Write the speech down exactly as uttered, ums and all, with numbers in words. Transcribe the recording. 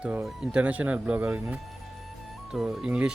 তো international blogger হইমু। তো English.